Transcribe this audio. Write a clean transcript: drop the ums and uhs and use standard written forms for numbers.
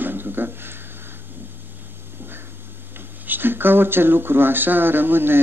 Pentru că știi că orice lucru așa rămâne.